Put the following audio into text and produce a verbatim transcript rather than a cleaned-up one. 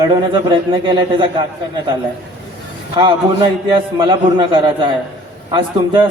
घडवण्याचा प्रयत्न केला, त्याचा घात करण्यात आला आहे. हा अपूर्ण इतिहास मला पूर्ण करायचा आहे. आज तुमच्या.